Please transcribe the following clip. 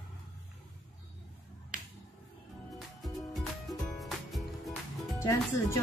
这样子就。